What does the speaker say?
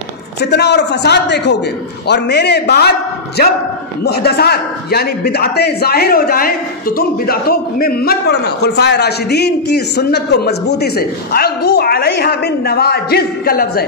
फितना और फसाद देखोगे, और मेरे बाद जब मुहदसात यानी बिदअतें ज़ाहिर हो जाएं तो तुम बिदअतों में मत पड़ना। खुलफ़ाए राशिदीन की सुन्नत को मजबूती से, अज़्ज़ू अलैहा बिन नवाजिज़ का लफ्ज़ है।